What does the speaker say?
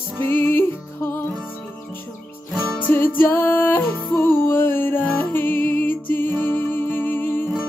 Because he chose to die for what I did.